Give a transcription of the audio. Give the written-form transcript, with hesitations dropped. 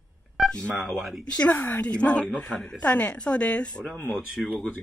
ひまわり。ひまわり。ひまわりの種ですね。種、そうです。これはもう中国人。